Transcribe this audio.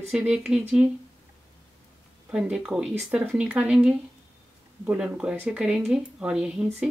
से देख लीजिए, फंदे को इस तरफ निकालेंगे, बुलन को ऐसे करेंगे और यहीं से।